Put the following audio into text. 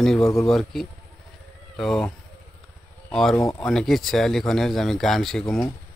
নির্ভর করবো আর কি। তো আর অনেক ইচ্ছা লিখনের যে আমি গান শিখবো।